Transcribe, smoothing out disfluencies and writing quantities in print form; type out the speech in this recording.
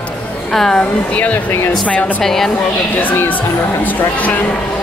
The other thing is, it's my own opinion. World of Disney is under construction.